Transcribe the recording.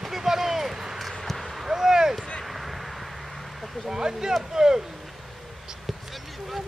Le ballon. Eh ouais. Arrêtez un peu.